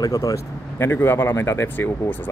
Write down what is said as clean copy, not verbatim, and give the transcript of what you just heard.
Oliko toista? Ja nykyään valmentaa Tepsi U16.